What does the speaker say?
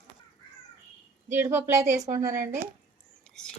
జీడిపప్పులు అయితే వేసుకుంటున్నానండి.